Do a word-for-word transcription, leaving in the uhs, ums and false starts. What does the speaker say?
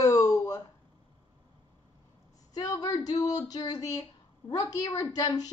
Silver dual jersey, rookie redemption.